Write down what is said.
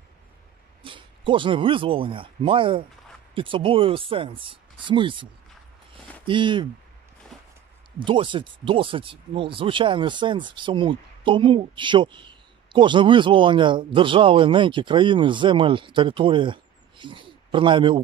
Кожне визволення має під собою сенс, смисл. І досить, ну, звичайний сенс всьому тому, що кожне визволення держави, неньки, країни, земель, території, принаймні.